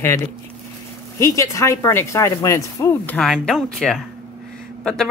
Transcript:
He gets hyper and excited when it's food time, don't you? But the